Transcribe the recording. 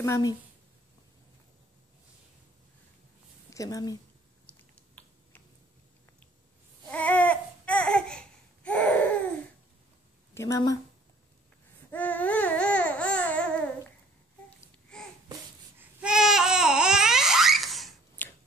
Mommy. Get mommy. Get mama.